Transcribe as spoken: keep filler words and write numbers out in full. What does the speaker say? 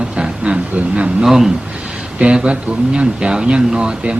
ศาสตร์น้ำเพิงน้ำนม แต่ปฐมยั่งเจ้ายั่งนอแต่